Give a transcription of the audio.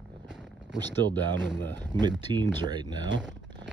We're still down in the mid-teens right now.